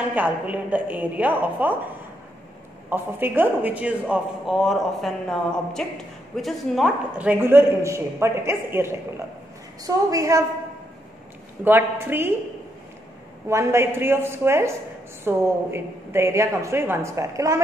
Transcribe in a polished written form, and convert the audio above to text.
Calculate the area of a figure which is of or of an object which is not regular in shape, but it is irregular. So we have got 3 1 by 3 of squares, so the area comes to 1 square kilometer.